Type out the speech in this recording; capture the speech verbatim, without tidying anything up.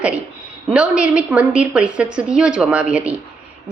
કરી નવનિર્મિત મંદિર પરિષદ સુધી યોજવામાં આવી હતી.